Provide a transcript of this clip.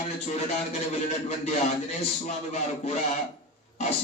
చూడడానికని వెళ్ళినటువంటి ఆంజనేయ స్వామి వారు కూడా ఆ.